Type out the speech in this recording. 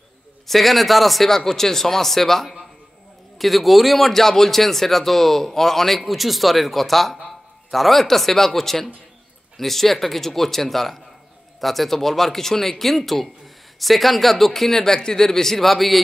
সেখানে তারা সেবা করছেন, সমাজ সেবা। কিন্তু গৌড়ীয় মঠ যা বলছেন সেটা তো অনেক উঁচু স্তরের কথা। তারাও একটা সেবা করছেন, নিশ্চয়ই একটা কিছু করছেন তারা, তাতে তো বলবার কিছু নেই। কিন্তু সেখানকার দক্ষিণের ব্যক্তিদের বেশিরভাগই এই